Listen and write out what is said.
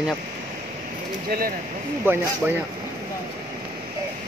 Banyak. Banyak, banyak.